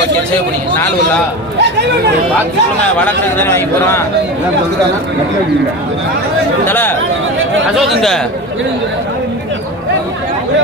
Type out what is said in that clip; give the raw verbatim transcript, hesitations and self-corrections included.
Okay, save பண்ணிங்க. நாலு வரலா பார்த்து சொல்லுங்க, வளர்க்குறதுக்கு தானே வாங்கி போகிறோம். தல அசோக்குங்க.